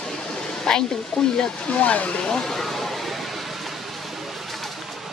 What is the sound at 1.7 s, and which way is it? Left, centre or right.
Speech, left.